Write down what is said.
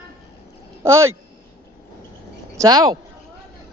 Ơi. Sao?